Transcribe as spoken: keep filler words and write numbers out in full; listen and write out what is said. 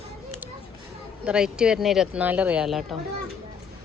ഇത് റേറ്റ് വരുന്ന ഇരുപത്തിനാല് റിയാലാട്ടോ.